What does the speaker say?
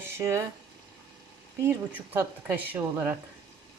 Kaşığı 1,5 tatlı kaşığı olarak.